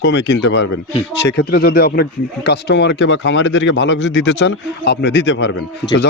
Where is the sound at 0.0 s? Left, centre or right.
Left.